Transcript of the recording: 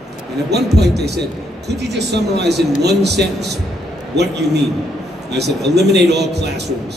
And at one point they said, could you just summarize in one sentence what you mean? I said, eliminate all classrooms.